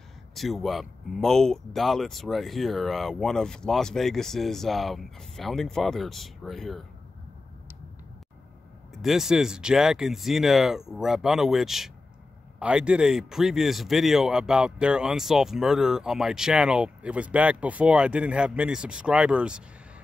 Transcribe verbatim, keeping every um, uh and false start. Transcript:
To uh, Mo Dalitz right here, uh, one of Las Vegas's um, founding fathers right here. This is Jack and Zina Rabinowitch. I did a previous video about their unsolved murder on my channel. It was back before I didn't have many subscribers.